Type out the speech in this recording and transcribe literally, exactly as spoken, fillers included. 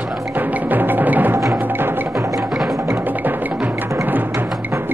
します。